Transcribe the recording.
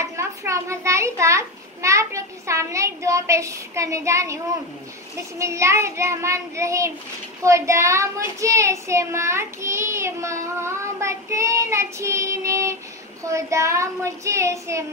Fatima from Hazaribagh. मैं आप लोग के सामने एक दुआ पेश करने जा रही हूँ। बिस्मिल्लाहिर्रहमानिर्रहीम। खुदा मुझे से माँ की मोहब्बत न छीने, खुदा मुझे से।